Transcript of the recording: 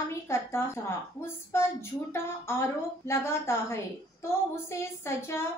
करता था, उस पर झूठा आरोप लगाता है तो उसे सजा।